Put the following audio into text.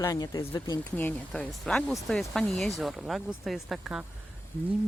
To jest wypięknienie, to jest lagus, to jest pani jezior. Lagus to jest taka